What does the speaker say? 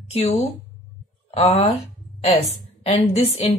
Q, R, S, and this